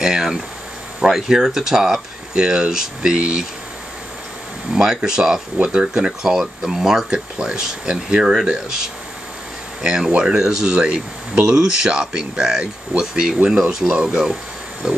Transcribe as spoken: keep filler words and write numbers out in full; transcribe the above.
And right here at the top is the Microsoft, what they're gonna call it, the marketplace. And here it is. And what it is is a blue shopping bag with the Windows logo, the